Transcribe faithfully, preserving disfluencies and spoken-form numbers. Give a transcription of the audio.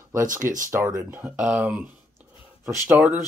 Let's get started. Um, for starters,